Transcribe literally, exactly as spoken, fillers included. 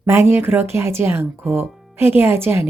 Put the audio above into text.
만일 그렇게 하지 않고 회개하지 않으면